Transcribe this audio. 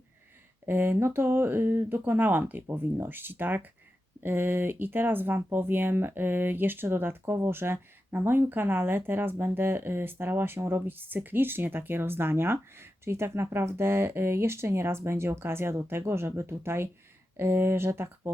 No to dokonałam tej powinności, tak? I teraz Wam powiem jeszcze dodatkowo, że na moim kanale teraz będę starała się robić cyklicznie takie rozdania, czyli tak naprawdę jeszcze nie raz będzie okazja do tego, żeby tutaj, że tak powiem,